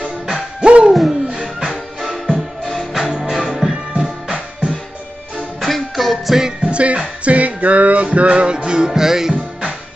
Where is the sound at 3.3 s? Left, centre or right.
Centre.